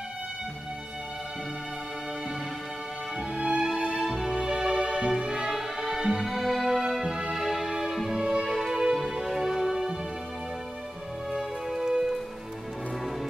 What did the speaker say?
(no speech)